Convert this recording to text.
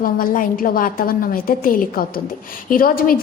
వల్ల ఇంట్లో వాతావరణం అయితే తేలికవుతుంది. ఈరోజు మీ